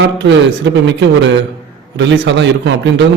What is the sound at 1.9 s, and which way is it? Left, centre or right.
A man's voice, right.